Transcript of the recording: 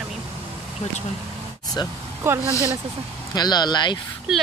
Which one? So, ¿Cuál canción es esa? Hello Life.